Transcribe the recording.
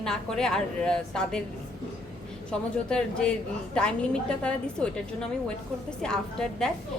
না করে। আর তাদের সমঝোতার যে টাইম লিমিটটা তারা দিছে, ওইটার জন্য আমি ওয়েট করতেছি। After that.